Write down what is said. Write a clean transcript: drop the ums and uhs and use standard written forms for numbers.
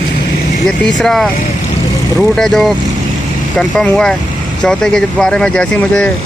ये तीसरा रूट है जो कंफर्म हुआ है। चौथे के बारे में जैसे ही मुझे।